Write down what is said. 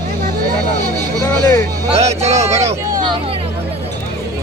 হ্যাঁ, চলো বেরো।